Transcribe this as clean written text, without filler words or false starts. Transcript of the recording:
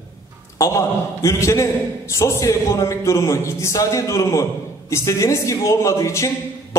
Ama ülkenin sosyoekonomik durumu, iktisadi durumu istediğiniz gibi olmadığı için.